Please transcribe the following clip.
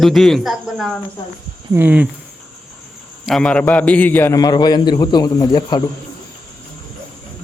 દૂધી. શાક બનાવવાનું છે. આ મારા બા બેસી ગયા અને મારો ભાઈ અંદર હતો, હું તમને દેખાડું.